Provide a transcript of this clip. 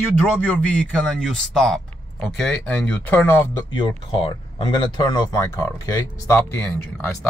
You drove your vehicle and you stop, okay, and you turn off your car. I'm gonna turn off my car, okay? Stop the engine. I stop.